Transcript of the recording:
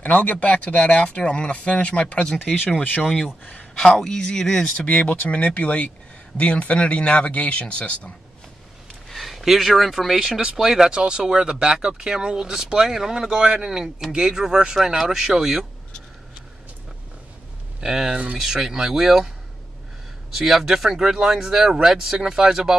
And I'll get back to that after. I'm going to finish my presentation with showing you how easy it is to be able to manipulate the Infiniti navigation system. Here's your information display. That's also where the backup camera will display. And I'm going to go ahead and engage reverse right now to show you. And let me straighten my wheel. So you have different grid lines there. Red signifies above